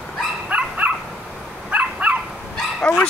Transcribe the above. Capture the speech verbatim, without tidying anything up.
I wish.